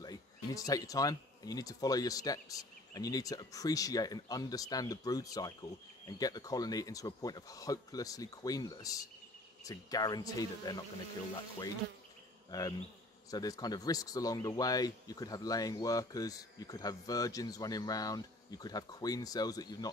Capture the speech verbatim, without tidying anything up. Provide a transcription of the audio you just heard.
You need to take your time and you need to follow your steps and you need to appreciate and understand the brood cycle and get the colony into a point of hopelessly queenless to guarantee that they're not going to kill that queen. Um, so there's kind of risks along the way. You could have laying workers, you could have virgins running round, you could have queen cells that you've not